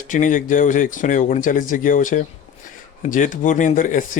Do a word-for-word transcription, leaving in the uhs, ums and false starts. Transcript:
એસટીની જગ્યાઓ છે એકસો ને ઓગણચાલીસ જગ્યાઓ છે. જેતપુરની અંદર એસસી.